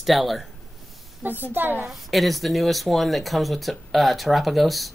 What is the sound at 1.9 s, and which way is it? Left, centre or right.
Speech, centre.